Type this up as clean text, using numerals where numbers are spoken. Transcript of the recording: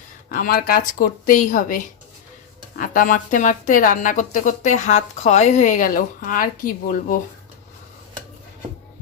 আমার কাজ করতেই হবে। আটা মাখতে মাখতে, রান্না করতে করতে হাত ক্ষয় হয়ে গেল, আর কি বলবো।